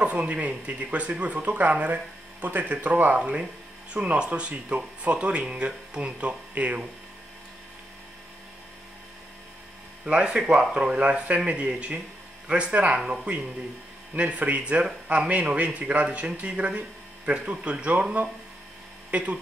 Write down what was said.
Approfondimenti di queste due fotocamere potete trovarli sul nostro sito photoring.eu. La F4 e la FM10 resteranno quindi nel freezer a meno 20 gradi centigradi per tutto il giorno e tutta